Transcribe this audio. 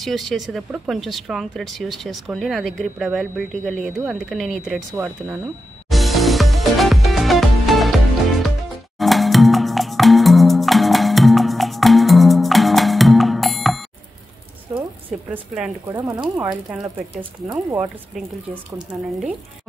Use చేసేటప్పుడు కొంచెం strong threads use చేసుకోండి. నా దగ్గర ఇప్పుడు అవైలబిలిటీగా లేదు, అందుకని నేను ఈ థ్రెడ్స్ వాడుతున్నాను. So cypress plant కూడా మనం ఆయిల్ క్యాన్లో పెట్టేసుకున్నాం. వాటర్ స్ప్రింకిల్ చేసుకుంటున్నానండి.